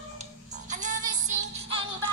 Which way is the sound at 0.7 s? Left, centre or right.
Right.